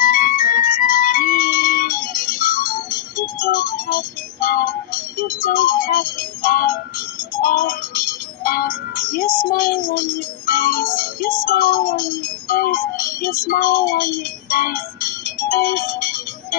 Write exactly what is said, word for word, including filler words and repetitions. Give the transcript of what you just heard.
To me. You don't have it all. You don't have it all. All, all. You smile on your face. You smile on your face. You smile on your face. Face.